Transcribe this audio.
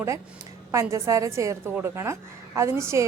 കൂടെ പഞ്ചസാര ചേർത്ത് കൊടുക്കണം. അതിന്.